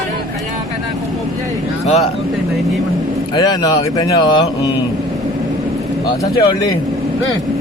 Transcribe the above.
Kaya ka na kumopya eh. Ah. Konti na hindi man. Ayan, oh, kita nyo, oh. Oh, saan si Orly? Eh.